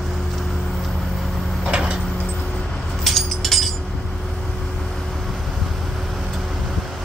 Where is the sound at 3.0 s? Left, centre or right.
Centre.